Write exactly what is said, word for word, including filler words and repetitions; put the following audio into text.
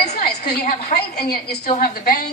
It's nice because you have height and yet you still have the bangs.